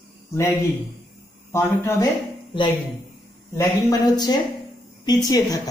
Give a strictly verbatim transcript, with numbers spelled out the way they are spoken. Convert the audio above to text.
Lagging. Perfect হবে lagging. Lagging মানে হচ্ছে পিছিয়ে থাকা।